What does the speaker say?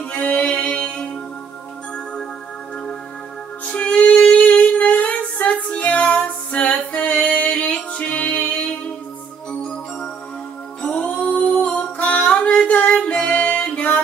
Ei. Cine să-ți iasă fericiți cu candelele.